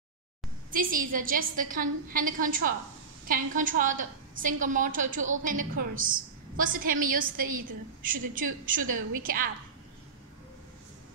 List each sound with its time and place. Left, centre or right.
0.7 s a woman's voice: right
8.8 s a woman's voice: right
9.2 s a woman's voice: right